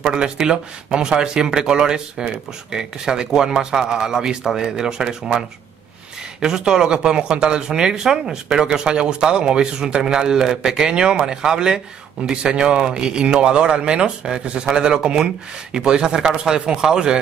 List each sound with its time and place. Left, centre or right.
0.0 s speech: centre
6.4 s speech: centre